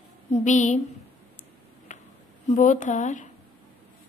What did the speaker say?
B both are.